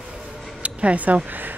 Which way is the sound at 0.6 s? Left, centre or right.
Right.